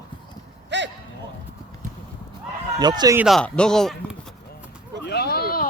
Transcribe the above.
역쟁이다. 너가. 야.